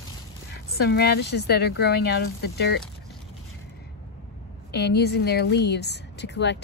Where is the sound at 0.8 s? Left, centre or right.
Left.